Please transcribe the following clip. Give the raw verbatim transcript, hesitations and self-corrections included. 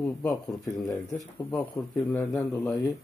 Bu Bağkur primleridir. Bu Bağkur primlerden dolayı.